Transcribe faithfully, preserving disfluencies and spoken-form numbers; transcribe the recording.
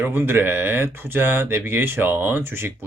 여러분들의 투자 내비게이션 주식.